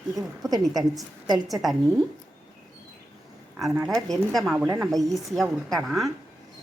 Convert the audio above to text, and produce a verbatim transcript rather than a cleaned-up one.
இது உப்பு தண்ணி தணிச்சு தெளித்த தண்ணி. அதனால் வெந்த மாவில் நம்ம ஈஸியாக உருட்டலாம்.